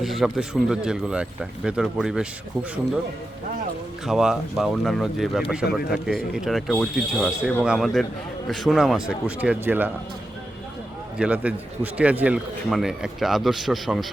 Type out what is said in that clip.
সবচেয়ে সুন্দর জেলগুলো একটা, ভেতরের পরিবেশ খুব সুন্দর, খাওয়া বা অন্যান্য যে ব্যাপার স্যাপার থাকে এটার একটা ঐতিহ্য আছে এবং আমাদের একটা সুনাম আছে কুষ্টিয়া জেলাতে। কুষ্টিয়া জেল মানে একটা আদর্শ।